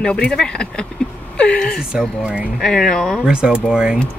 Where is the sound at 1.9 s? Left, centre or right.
Centre.